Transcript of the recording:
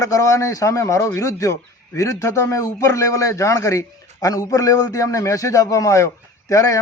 કરવાની સામે મારો વિરુદ્ધ થયો. વિરુદ્ધ થતાં મેં ઉપર લેવલે જાણ કરી અને ઉપર લેવલથી અમને મેસેજ આપવામાં આવ્યો ત્યારે.